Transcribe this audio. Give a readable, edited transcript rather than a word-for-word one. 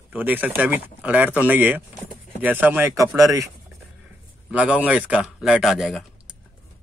तो देख सकते हैं अभी लाइट तो नहीं है, जैसा मैं कपलर लगाऊंगा इसका लाइट आ जाएगा।